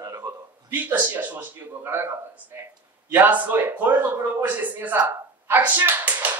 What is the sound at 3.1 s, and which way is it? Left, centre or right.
A man's voice, right.